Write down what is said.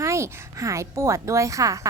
ให้หายปวดด้วยค่ะ